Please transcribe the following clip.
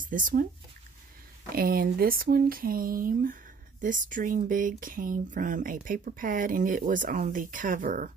This one. And this one came, this Dream Big came from a paper pad, and it was on the cover.